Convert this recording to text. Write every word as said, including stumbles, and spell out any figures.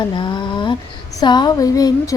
சாவை வென்ற.